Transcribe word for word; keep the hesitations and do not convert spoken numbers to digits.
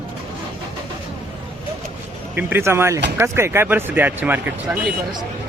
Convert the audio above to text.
पिंपरीचा माल आहे. कसं काय, काय परिस्थिती आहे आजची मार्केटची? चांगली परिस्थिती.